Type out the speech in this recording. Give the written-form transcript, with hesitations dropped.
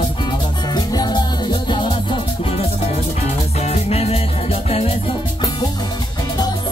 Tú me abrazas. Si me abrazas, yo te abrazo. Tú me besas, tú me besas, tú me besas. Si me besas, yo te beso. 1, 2.